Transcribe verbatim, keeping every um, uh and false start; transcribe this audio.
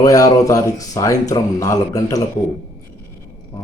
ఇరవై ఆరో తారీఖు సాయంత్రం నాలుగు గంటలకు.